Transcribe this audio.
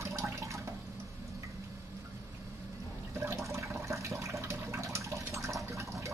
(no speech)